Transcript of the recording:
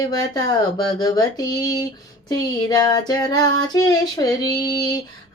దేవత భగవతి శ్రీరాజరాజేశ్వరి.